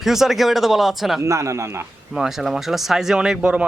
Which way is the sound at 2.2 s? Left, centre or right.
Centre.